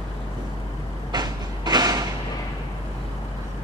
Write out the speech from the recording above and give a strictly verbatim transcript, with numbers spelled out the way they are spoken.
(no speech)